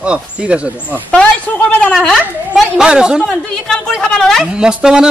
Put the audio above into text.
ঠিক আছে দে। তই চুৰ কৰিব জানা হা? তই ইমান মস্ত মানুহ, ই কাম কৰি খাবা নোৱাৰে? মস্ত মানে।